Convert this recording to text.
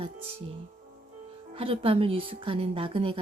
같이 하룻밤을 유숙하는 나그네.